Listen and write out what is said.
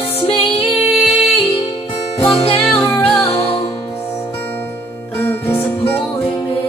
Me walk down roads of disappointment.